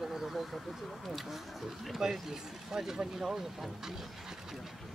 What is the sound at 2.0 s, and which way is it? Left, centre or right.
Speech, centre.